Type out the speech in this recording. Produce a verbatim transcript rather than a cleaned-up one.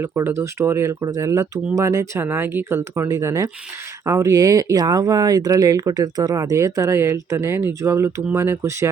ಹೇಳ್ಕೊಡೋದು, ಸ್ಟೋರಿ ಹೇಳ್ಕೊಡೋದು ಎಲ್ಲ ತುಂಬಾ ಚೆನ್ನಾಗಿ ಕಲ್ತ್ಕೊಂಡಿದ್ದಾನೆ. ಅವ್ರು ಏ ಯಾವ ಇದರಲ್ಲಿ ಹೇಳ್ಕೊಟ್ಟಿರ್ತಾರೋ ಅದೇ ಥರ ಹೇಳ್ತಾನೆ. ನಿಜವಾಗ್ಲೂ ತುಂಬಾ ಖುಷಿ.